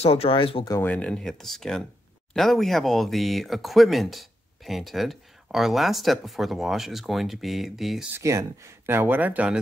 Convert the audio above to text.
All dries, we'll go in and hit the skin. Now that we have all of the equipment painted, our last step before the wash is going to be the skin. Now what I've done is